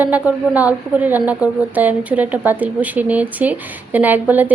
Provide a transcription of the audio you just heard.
রান্না করব না অল্প করে রান্না করব, তাই আমি ছোটো একটা পাতিল বসিয়ে নিয়েছি যেন একবেলাতে।